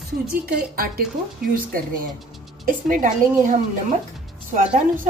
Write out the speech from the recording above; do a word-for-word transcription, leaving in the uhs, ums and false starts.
सूजी के आटे को यूज कर रहे हैं। इसमें डालेंगे हम नमक स्वादानुसार।